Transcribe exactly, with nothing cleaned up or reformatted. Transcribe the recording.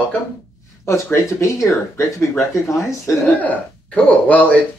Welcome. Well, it's great to be here. Great to be recognized. Yeah, cool. Well, it.